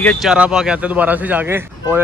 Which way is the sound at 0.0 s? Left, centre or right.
Centre.